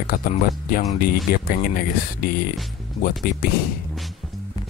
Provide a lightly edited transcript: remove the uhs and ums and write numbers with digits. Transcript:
Cotton bud yang digepengin ya guys, dibuat pipih.